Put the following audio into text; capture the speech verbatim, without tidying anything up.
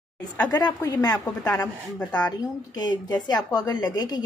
अगर आपको ये मैं आपको बताना बता रही हूँ कि जैसे आपको अगर लगे कि।